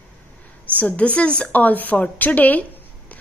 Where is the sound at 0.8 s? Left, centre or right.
Left.